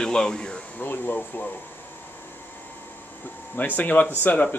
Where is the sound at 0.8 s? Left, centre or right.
Left.